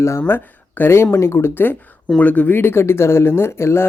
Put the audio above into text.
இல்லாமல் கரையம் பண்ணி கொடுத்து உங்களுக்கு வீடு கட்டி தரதுலேருந்து எல்லா.